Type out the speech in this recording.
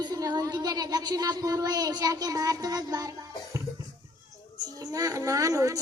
ಹೊಂದಿದ್ದೇನೆ. ದಕ್ಷಿಣ ಪೂರ್ವ ಏಷ್ಯಾಕ್ಕೆ ಭಾರತದ ದ್ವಾರ. ಚೀನಾ ನಾನು.